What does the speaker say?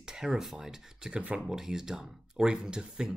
Terrified to confront what he has done, or even to think.